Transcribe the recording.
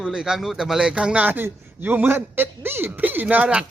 เลยข้างนู้นแต่มาเลยข้างหน้าที่อยู่เหมือนเอ็ดดี้พี่น่ารัก